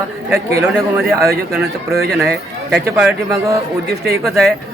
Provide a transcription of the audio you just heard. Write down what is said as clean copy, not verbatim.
या केलवणे गावामध्ये आयोजन करण्याचं प्रयोजन आहे. त्याच्या पाठीमागं उद्दिष्ट एकच आहे.